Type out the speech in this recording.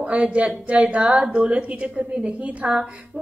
जायदाद दौलत के चक्कर में नहीं था। वो।